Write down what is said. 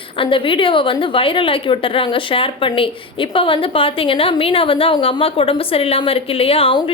அந்த வீடியோவை வந்து வைரல் ஆக்கி விட்டுறாங்க ஷேர் பண்ணி. இப்போ வந்து பார்த்தீங்கன்னா மீனா வந்து அவங்க அம்மாவுக்கு உடம்பு சரியில்லாமல் இருக்கு இல்லையா, அவங்க.